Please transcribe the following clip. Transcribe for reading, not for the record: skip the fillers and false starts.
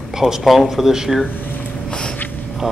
Postponed for this year.